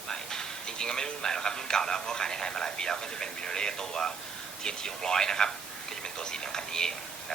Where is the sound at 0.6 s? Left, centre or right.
Left.